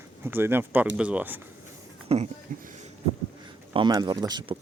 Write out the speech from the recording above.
Зайдемо в парк без вас. Вам Едварда ще покажу.